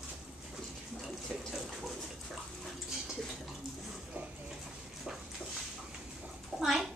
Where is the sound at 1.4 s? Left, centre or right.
Centre.